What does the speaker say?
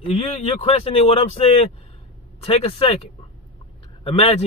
If you're questioning what I'm saying, take a second. Imagine.